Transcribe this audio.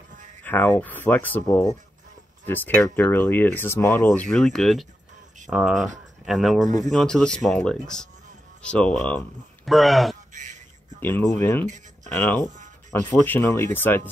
how flexible this character really is. This model is really good. And then we're moving on to the small legs. So, you can move in and out. Unfortunately, the side